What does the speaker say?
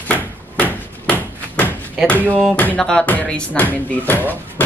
Ito yung pinaka-terrace namin dito.